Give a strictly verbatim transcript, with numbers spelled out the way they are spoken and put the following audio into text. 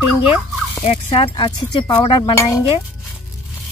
एक साथ अच्छे से पाउडर बनाएंगे।